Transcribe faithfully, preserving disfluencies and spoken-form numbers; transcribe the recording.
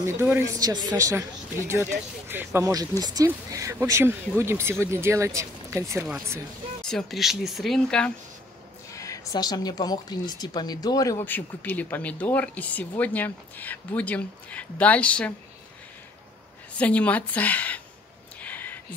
Помидоры сейчас Саша придет, поможет нести. В общем, будем сегодня делать консервацию. Все, пришли с рынка. Саша мне помог принести помидоры. В общем, купили помидор. И сегодня будем дальше заниматься.